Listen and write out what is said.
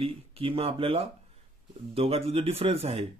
की मग आपल्याला दोघातला जो डिफरन्स आहे.